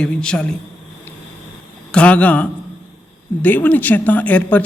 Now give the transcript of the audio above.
జీవించాలి. కాగా దేవుని చేత ఏర్పరచ.